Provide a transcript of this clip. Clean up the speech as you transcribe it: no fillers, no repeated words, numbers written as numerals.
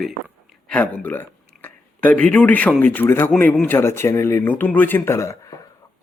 হ্যাঁ বন্ধুরা, তাই ভিডিওটির সঙ্গে জুড়ে থাকুন এবং যারা চ্যানেলে নতুন রয়েছেন তারা